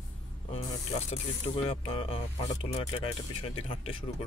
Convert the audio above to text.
ক্লাচটা থেকে একটু করে আপনার পাটা তুলে রাখলে গাড়িটা পিছনের দিকে হাঁটতে শুরু করবে।